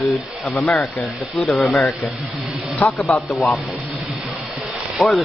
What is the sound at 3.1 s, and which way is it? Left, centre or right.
Speech, left.